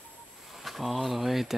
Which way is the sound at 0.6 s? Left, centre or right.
Centre.